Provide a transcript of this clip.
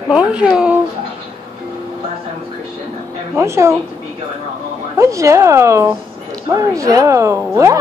Bonjour. Bonjour. Bonjour. Bonjour.